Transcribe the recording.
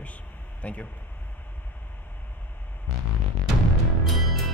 Thank you.